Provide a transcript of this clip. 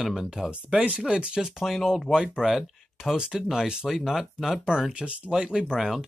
Cinnamon toast. Basically, it's just plain old white bread, toasted nicely, not burnt, just lightly browned.